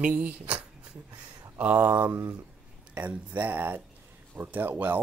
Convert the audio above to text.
Me. And that worked out well.